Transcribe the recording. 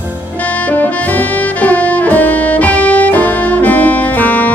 (no speech)